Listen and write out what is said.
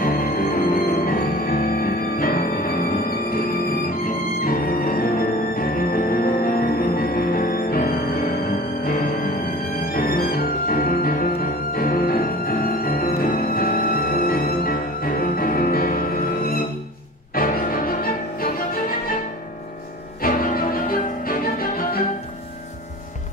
(no speech)